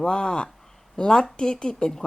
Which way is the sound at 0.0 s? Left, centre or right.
Left.